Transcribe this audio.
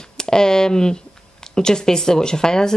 Just basically watch your fire.